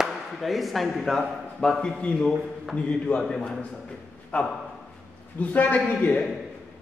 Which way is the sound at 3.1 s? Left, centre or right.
Centre.